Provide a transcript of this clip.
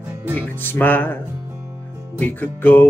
We could smile, we could go.